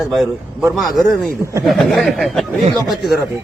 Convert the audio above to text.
बाहेर होय. बरं, मा घर नाही इथं. मी लोकांच्या घरात आहे.